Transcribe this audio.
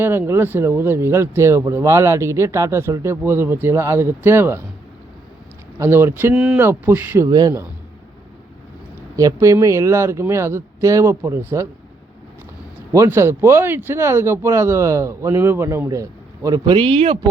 நேரங்களில் சில உதவிகள் தேவைப்படுது. வாலாட்டிக்கிட்டே டாட்டா சொல்லிட்டே போகுது பற்றியெல்லாம், அதுக்கு தேவை அந்த ஒரு சின்ன புஷ்ஷு வேணும். எப்பயுமே எல்லாருக்குமே அது தேவைப்படும் சார். ஒன்ஸ் அது போயிடுச்சுன்னா அதுக்கப்புறம் அதை ஒன்றுமே பண்ண முடியாது. ஒரு பெரிய.